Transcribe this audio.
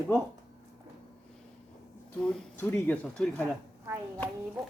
뭐? 둘이 이겼어. 둘이 가자. 가위가위보.